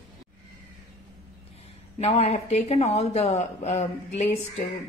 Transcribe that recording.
Now I have taken all the glazed